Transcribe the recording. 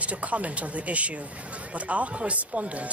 To comment on the issue, but our correspondent